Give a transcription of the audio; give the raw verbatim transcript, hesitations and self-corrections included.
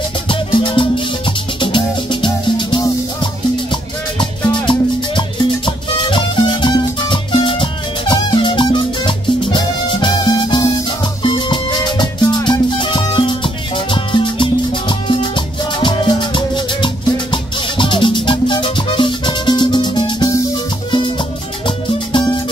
(no speech)